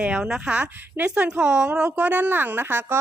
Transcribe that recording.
แล้วนะคะ ในส่วนของโลโก้ด้านหลังนะคะก็